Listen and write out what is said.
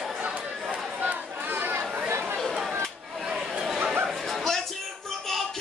Let's hear it from